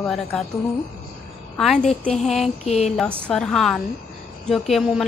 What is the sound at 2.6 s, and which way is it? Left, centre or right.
Speech, left.